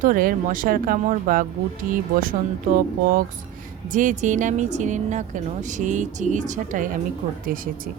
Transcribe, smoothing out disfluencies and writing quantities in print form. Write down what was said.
মশার কামড় বা গুটি, বসন্ত, পক্স, যে যেই নামেই চিনেন না কেন সেই চিকিৎসাটাই আমি করতে এসেছি।